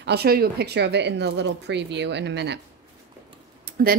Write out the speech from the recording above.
I'll show you a picture of it in the little preview in a minute. Then